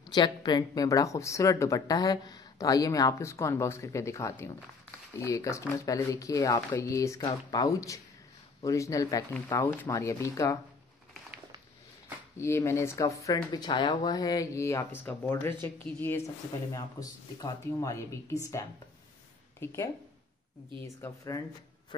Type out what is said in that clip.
Check print में बड़ा खूबसूरत दुपट्टा है। तो आइए मैं आपको इसको अनबॉक्स करके दिखाती हूँ। ये कस्टमर्स पहले देखिए आपका ये इसका pouch, original packing pouch Maria B का। ये मैंने इसका फ्रंट बिछाया हुआ है, ये आप इसका बॉर्डर चेक कीजिए। सबसे पहले मैं आपको दिखाती हूँ मारिया बी की स्टैम्प, ठीक है। ये इसका फ्रंट।